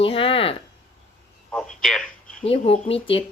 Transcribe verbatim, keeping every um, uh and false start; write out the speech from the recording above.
มีห้า หกเจ็ด มีหกมีเจ็ด